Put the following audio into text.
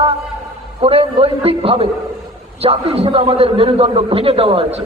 করে নৈতিকভাবে জাতি হিসেবে আমাদের মেরুদণ্ড ভেঙে দেওয়া হয়েছে।